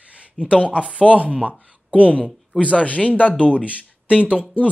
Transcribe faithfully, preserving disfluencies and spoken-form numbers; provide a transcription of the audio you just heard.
Então, a forma como os agendadores tentam